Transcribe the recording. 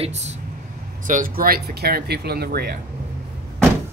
So it's great for carrying people in the rear.